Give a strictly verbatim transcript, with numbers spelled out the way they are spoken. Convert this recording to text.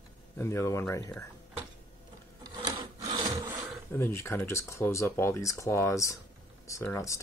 And the other one right here. And then you kind of just close up all these claws so they're not sticking.